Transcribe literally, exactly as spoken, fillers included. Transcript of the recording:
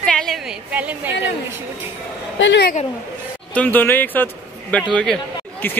पहले मैं पहले मैं करूँगी शूट। पहले मैं करूँगा। तुम दोनों एक साथ बैठोगे क्या? किसके?